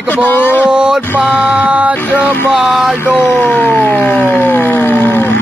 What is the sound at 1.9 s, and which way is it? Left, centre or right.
Mantra, left.